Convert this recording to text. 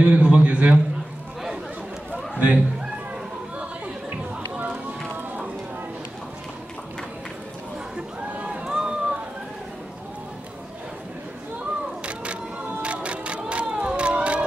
9번 계세요? 네.